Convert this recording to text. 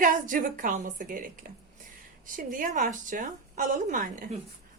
Biraz cıvık kalması gerekli. Şimdi yavaşça alalım mı anne?